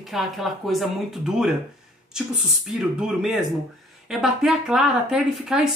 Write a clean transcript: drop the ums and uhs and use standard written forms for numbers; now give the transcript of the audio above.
Ficar aquela coisa muito dura, tipo suspiro duro mesmo. É bater a clara até ele ficar